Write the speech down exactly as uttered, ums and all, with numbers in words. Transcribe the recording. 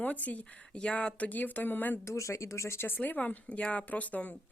Емоцій. Я тоді в той момент дуже і дуже щаслива. Я просто.